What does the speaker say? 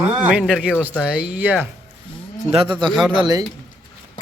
Mender কি অবস্থা? ইয়া দাদা তো খাবার দালেই।